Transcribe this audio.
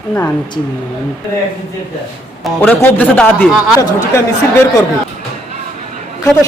না, আমি চিনি না। ওরা কোপ দিছে দা দিয়ে। ঝটিকা মিছিল বের করবে। বিখ্যাত।